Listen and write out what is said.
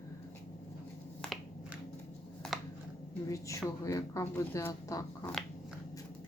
Від чого? Яка буде атака?